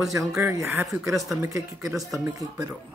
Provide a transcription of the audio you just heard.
Was younger, yeah, if you get a stomachache, you get a stomachache, pero